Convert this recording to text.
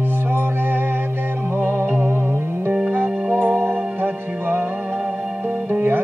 それでも過去たちは。